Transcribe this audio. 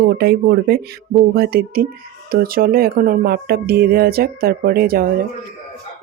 ওটাই পরবে বৌভাতের দিন। তো চলো এখন ওর মাপটাপ দিয়ে দেওয়া যাক, তারপরে যাওয়া যাক।